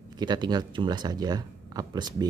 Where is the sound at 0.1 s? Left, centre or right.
Centre.